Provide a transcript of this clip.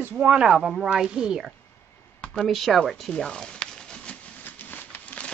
Is one of them right here. Let me show it to y'all.